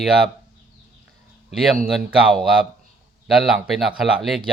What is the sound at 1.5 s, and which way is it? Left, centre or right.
Speech, centre.